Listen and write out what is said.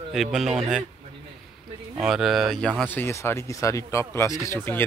Ribbon lawn है और यहाँ से ये सारी की सारी टॉप क्लास की सूटिंग। ये।